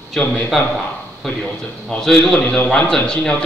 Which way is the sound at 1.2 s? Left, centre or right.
Centre.